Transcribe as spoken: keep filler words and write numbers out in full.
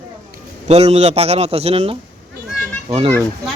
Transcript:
পলের মোজা পাকার মাথা চেনেন না? ওখানে যাবেন।